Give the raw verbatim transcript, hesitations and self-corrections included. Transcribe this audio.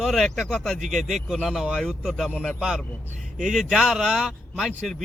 তোর একটা কথা জিজ্ঞাসা দেখো না না ওই উত্তরটা মনে হয় পারবো। এই যে যারা মানুষের।